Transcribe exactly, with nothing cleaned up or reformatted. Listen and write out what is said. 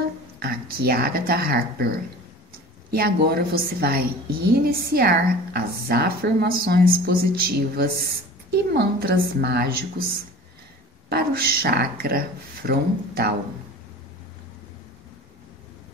Aqui é Agatha Harper. E agora você vai iniciar as afirmações positivas e mantras mágicos para o chakra frontal.